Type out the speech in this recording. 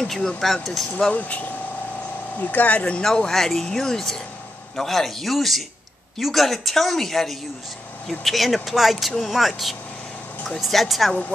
You about this lotion. You gotta know how to use it. Know how to use it? You gotta tell me how to use it. You can't apply too much, because that's how it